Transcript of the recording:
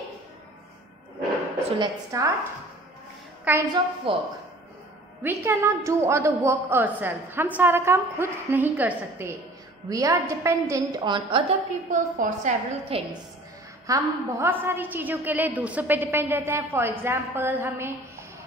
So let's start. Kinds of work. We cannot do all the work ourselves. हम सारा काम खुद नहीं कर सकते। We are dependent on other people for several things. हम बहुत सारी चीज़ों के लिए दूसरों पे डिपेंड रहते हैं। फॉर एग्जाम्पल, हमें